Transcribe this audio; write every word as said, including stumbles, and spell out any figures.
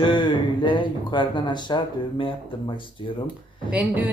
Şöyle yukarıdan aşağı dövme yaptırmak istiyorum. Ben düğün.